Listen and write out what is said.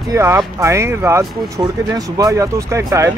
कि आप आएँ रात को छोड़ के जाएँ सुबह, या तो उसका एक टायर।